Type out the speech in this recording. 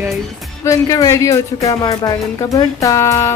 बनकर रेडी हो चुका है हमारा बैंगन का भरता।